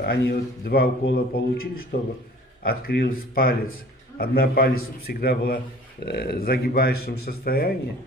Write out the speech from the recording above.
Они вот два укола получили, чтобы открылся палец. Одна палец всегда была в загибающем состоянии.